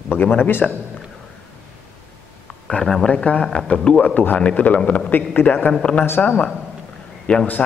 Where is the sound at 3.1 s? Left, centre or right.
Left.